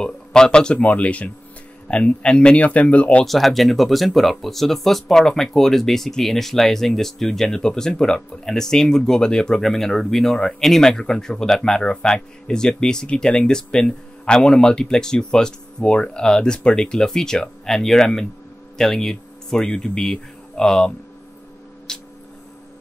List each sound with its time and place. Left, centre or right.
0.0 s speech: centre
3.3 s speech: centre
21.9 s a sound: centre